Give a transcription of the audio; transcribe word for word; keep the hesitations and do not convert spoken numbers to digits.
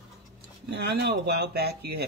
Now, I know a while back you had